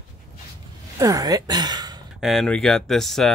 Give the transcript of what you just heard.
All right. And we got this